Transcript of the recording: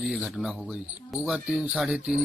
ये घटना हो गई। होगा 3 3:30।